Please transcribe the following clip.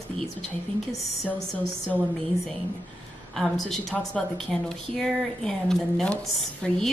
These, which I think is so, so, so amazing. So she talks about the candle here and the notes for you.